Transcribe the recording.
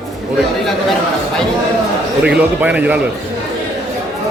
ஒரு கிலோவுக்கு 15 இறால் வரும்.